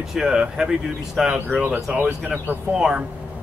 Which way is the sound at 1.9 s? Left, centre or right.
Right.